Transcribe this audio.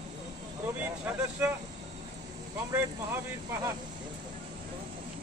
প্রবীণ সদস্য কমরেড মহাবীর পাহান।